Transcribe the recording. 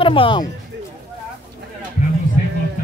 Irmão.